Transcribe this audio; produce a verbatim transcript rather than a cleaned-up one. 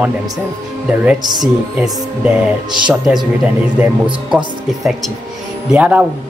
Themselves, the Red Sea is the shortest route and is the most cost effective. The other